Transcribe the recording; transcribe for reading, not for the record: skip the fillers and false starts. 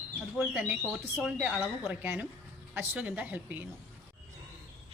അതുപോലെ തന്നെ കോർട്ടിസോളിൻ്റെ അളവ് കുറയ്ക്കാനും അശ്വഗന്ധ ഹെൽപ്പ് ചെയ്യുന്നു.